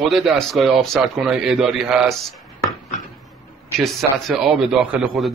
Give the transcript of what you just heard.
خود دستگاه آب سرد کنای اداری هست که سطح آب داخل خود.